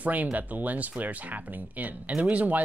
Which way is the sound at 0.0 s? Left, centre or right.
Right.